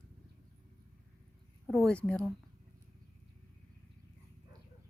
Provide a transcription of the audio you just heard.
Розміром.